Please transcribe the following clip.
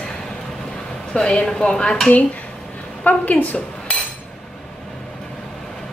So, ayan na po ang ating pumpkin soup.